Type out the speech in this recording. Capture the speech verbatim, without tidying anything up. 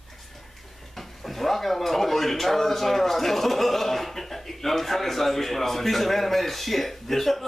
Rock out I'm gonna go eat a turd. No, that's not a rock. No, I'm trying to decide which one I want It's a piece of animated shit. This one.